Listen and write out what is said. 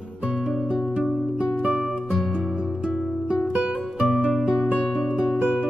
(no speech)